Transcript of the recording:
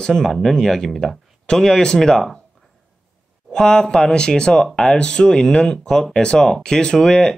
맞는 이야기입니다. 정리하겠습니다. 화학 반응식에서 알 수 있는 것에서 계수의